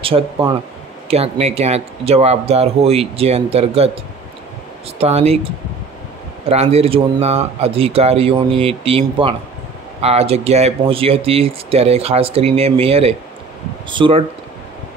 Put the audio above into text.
છત પણ ક્યાંક ને ક્યાંક જવાબદાર હોય, જે અંતર્ગત સ્થાનિક રાંદેર ઝોનના અધિકારીઓની ટીમ પણ આ જગ્યાએ પહોંચી હતી. ત્યારે ખાસ કરીને મેયરે સુરત